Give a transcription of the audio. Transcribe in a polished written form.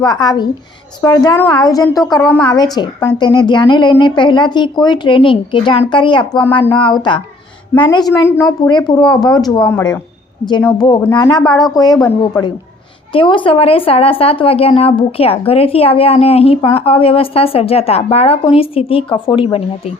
આવી સ્પર્ધાનું આયોજન તો કરવામાં આવે છે, પણ તેને ધ્યાને લઈને પહેલાંથી કોઈ ટ્રેનિંગ કે જાણકારી આપવામાં ન આવતા મેનેજમેન્ટનો પૂરેપૂરો અભાવ જોવા મળ્યો, જેનો ભોગ નાના બાળકોએ બનવું પડ્યું. તેઓ સવારે 7:30 વાગ્યાના ભૂખ્યા ઘરેથી આવ્યા અને અહીં પણ અવ્યવસ્થા સર્જાતા બાળકોની સ્થિતિ કફોડી બની હતી.